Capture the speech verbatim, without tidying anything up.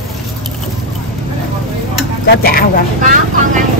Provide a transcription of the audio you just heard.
Có chả không con? Có, con ăn.